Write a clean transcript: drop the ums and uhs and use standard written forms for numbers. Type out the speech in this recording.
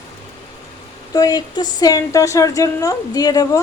তো একটু সেন্ট আসার জন্য দিয়ে দেব।